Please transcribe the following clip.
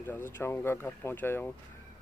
इजाज़त चाहूँगा, घर पहुँच आया हूँ।